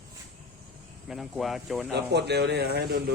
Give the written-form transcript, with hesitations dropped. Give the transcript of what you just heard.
ไม่ต้องกลัวโจรเอา แล้วปลดเร็วเนี่ยให้โดน